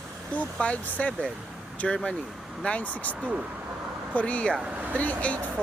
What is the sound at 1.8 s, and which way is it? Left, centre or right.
Speech, centre.